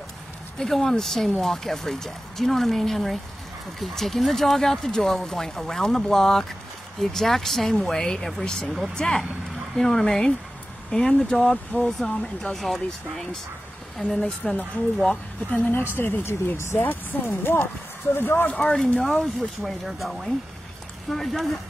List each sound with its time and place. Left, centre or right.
0.6 s speech: centre
11.7 s speech: left
12.5 s speech: centre
15.5 s speech: left
18.6 s speech: centre
19.0 s speech: centre